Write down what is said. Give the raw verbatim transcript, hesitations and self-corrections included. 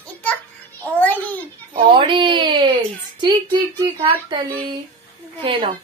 এটা orange. Orange, ঠিক ঠিক ঠিক, হাততালি। খেয়ে নাও।